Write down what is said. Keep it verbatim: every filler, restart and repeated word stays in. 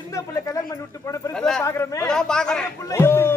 சின்ன புள்ள கல்யாணம் பண்ணி விட்டு போன பிறகு பாக்குறமே. பாக்குறேன். புள்ள.